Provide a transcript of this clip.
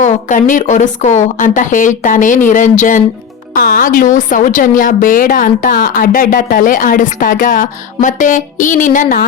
ಕಣ್ಣೀರ್ ಒರೆಸ್ಕೋ ಅಂತ ಹೇಳ್ತಾನೆ ನಿರಂಜನ್. ಆಗ್ಲೂ ಸೌಜನ್ಯ ಬೇಡ ಅಂತ ಅಡ್ಡಡ್ಡ ತಲೆ ಆಡಿಸ್ದಾಗ, ಮತ್ತೆ ಈ ನಿನ್ನ.